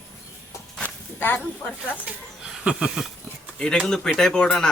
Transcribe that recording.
দারুণ পরোটা। এটা কিন্তু পেটাই পরোটা না।